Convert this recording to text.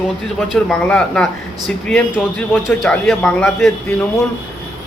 34 বছর বাংলা না, সিপিএম 34 বছর চালিয়ে বাংলাতে তৃণমূল।